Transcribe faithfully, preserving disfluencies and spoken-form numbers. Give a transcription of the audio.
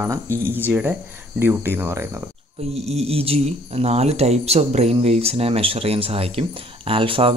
ആണ് E E ജിയുടെ duty എന്ന് പറയുന്നത്. അപ്പോൾ ഈ E E G നാല് types of brain waves measure ചെയ്യാൻ സഹായിക്കും. ആൽഫ.